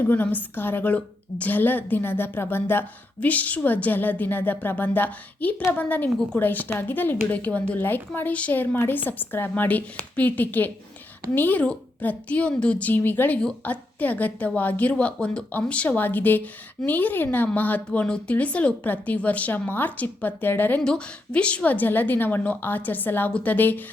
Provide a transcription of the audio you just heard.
ಎಲ್ಲರಿಗೂ ನಮಸ್ಕಾರಗಳು. ಜಲ ದಿನದ ಪ್ರಬಂಧ, ವಿಶ್ವ ಜಲ ದಿನದ ಪ್ರಬಂಧ. ಈ ಪ್ರಬಂಧ ನಿಮಗೂ ಕೂಡ ಇಷ್ಟ ಆಗಿದ್ದಲ್ಲಿ ವಿಡಿಯೋಕ್ಕೆ ಒಂದು ಲೈಕ್ ಮಾಡಿ, ಶೇರ್ ಮಾಡಿ, ಸಬ್ಸ್ಕ್ರೈಬ್ ಮಾಡಿ. ಪೀಠಿಕೆ. ನೀರು ಪ್ರತಿಯೊಂದು ಜೀವಿಗಳಿಗೂ ಅತ್ಯಗತ್ಯವಾಗಿರುವ ಒಂದು ಅಂಶವಾಗಿದೆ. ನೀರಿನ ಮಹತ್ವವನ್ನು ತಿಳಿಸಲು ಪ್ರತಿ ವರ್ಷ ಮಾರ್ಚ್ 22ರಂದು ವಿಶ್ವ ಜಲ ದಿನವನ್ನು ಆಚರಿಸಲಾಗುತ್ತದೆ.